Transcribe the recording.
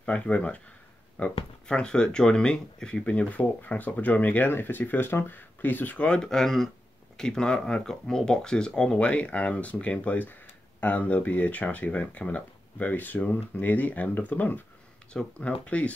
Thank you very much. Oh, thanks for joining me. If you've been here before, thanks a lot for joining me again. If it's your first time, please subscribe and keep an eye out. I've got more boxes on the way and some gameplays, and there'll be a charity event coming up very soon, near the end of the month. So now please.